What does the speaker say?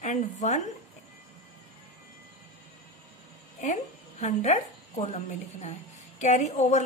And 1 in 100 column में लिखना है। Carry over.